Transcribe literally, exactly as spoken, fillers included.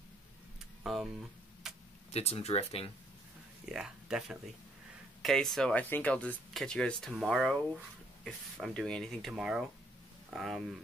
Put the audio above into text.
Um, Did some drifting. Yeah, definitely. Okay, so I think I'll just catch you guys tomorrow, if I'm doing anything tomorrow. Um,